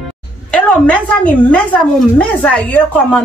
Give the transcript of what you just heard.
Hello mes amis, mes amours, mes aïeux, kòman.